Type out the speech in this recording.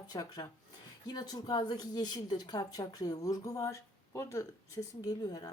Çakra. Yine turkuazdaki yeşildir. Kalp çakraya vurgu var. Bu arada sesim geliyor herhalde.